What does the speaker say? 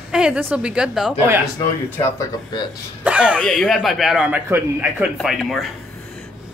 Hey, this will be good though. Oh, yeah. Just know you tapped like a bitch. Oh yeah, you had my bad arm. I couldn't fight anymore.